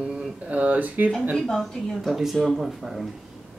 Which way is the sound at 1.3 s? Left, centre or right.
Centre.